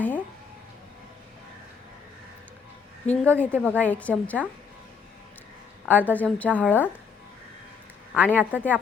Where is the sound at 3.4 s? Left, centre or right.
Centre.